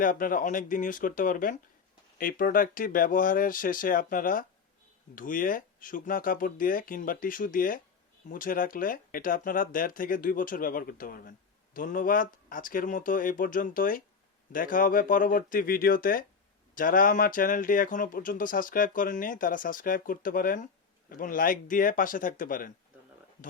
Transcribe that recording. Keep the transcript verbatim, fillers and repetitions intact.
আপনারা অনেক দিন ইউজ করতে পারবেন। এই প্রোডাক্টটি ব্যবহারের শেষে আপনারা ধুয়ে শুকনা কাপড় দিয়ে কিংবা টিস্যু দিয়ে মুছে রাখলে এটা আপনারা দেড় থেকে দুই বছর ব্যবহার করতে পারবেন। ধন্যবাদ, আজকের মতো এই পর্যন্তই। দেখা হবে পরবর্তী ভিডিওতে। যারা আমার চ্যানেলটি এখনো পর্যন্ত সাবস্ক্রাইব করেননি তারা সাবস্ক্রাইব করতে পারেন এবং লাইক দিয়ে পাশে থাকতে পারেন। ধন্যবাদ।